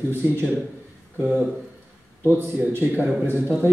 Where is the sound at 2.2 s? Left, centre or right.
Right.